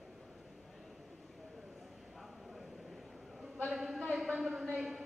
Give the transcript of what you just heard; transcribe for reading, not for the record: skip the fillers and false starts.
వాళ్ళకి ఇంకా ఇబ్బందులు ఉన్నాయి.